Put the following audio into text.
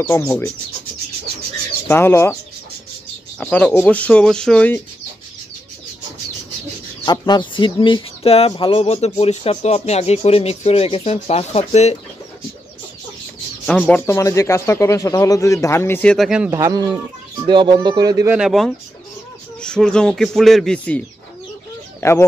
কম হবে। তাহলে আপনারা অবশ্যই অবশ্যই আপনার সিড মিক্সটা ভালোমতো পরিষ্কার তো আপনি আগেই করে মিক্স করে রেখেছেন, তার সাথে এখন বর্তমানে যে কাজটা করবেন সেটা হলো যদি ধান মিশিয়ে থাকেন ধান দেওয়া বন্ধ করে দিবেন এবং সূর্যমুখী ফুলের বিচি এবং